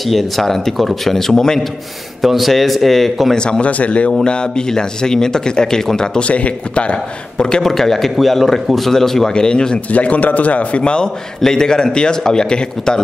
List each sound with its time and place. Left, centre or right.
0.0 s a man's voice: centre
2.2 s a man's voice: centre
3.3 s a man's voice: left
3.7 s a man's voice: left
4.2 s speech: left
6.1 s a man's voice: left
7.6 s speech: centre
9.3 s a man's voice: left
9.8 s a man's voice: left
10.8 s a man's voice: left